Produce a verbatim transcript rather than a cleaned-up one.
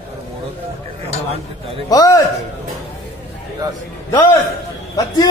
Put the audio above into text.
पाँच, दस, पच्चीस।